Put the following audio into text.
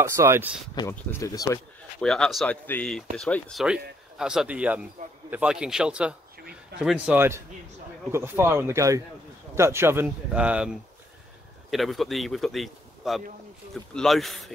Outside, hang on, let's do it this way. We are outside the, this way, sorry, outside the Viking shelter. So we're inside, we've got the fire on the go, Dutch oven, you know, we've got the loaf.